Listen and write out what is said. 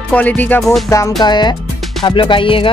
Quality का बहुत दाम का है, आप लोग आइएगा।